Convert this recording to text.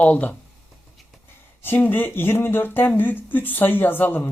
Oldu. Şimdi 24'ten büyük 3 sayı yazalım.